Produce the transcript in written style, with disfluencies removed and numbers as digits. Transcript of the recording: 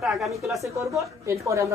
আগামী ক্লাসে করব। এরপরে আমরা।